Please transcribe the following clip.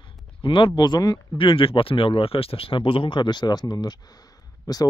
Bunlar Bozo'nun bir önceki batım yavruları arkadaşlar. Yani Bozok'un kardeşleri aslında onlar. Mesela.